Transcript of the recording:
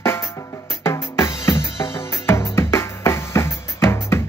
(no speech)